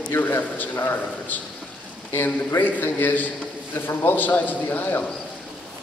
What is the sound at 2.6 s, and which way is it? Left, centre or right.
A man's voice, left.